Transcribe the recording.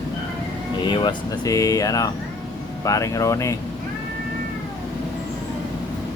Iiwas na si ano, paring Ronnie.